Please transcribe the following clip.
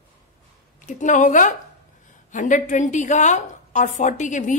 कितना होगा? 120 का और 40 के बीच।